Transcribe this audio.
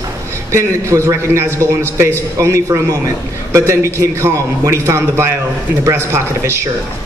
Panic was recognizable in his face only for a moment, but then became calm when he found the vial in the breast pocket of his shirt.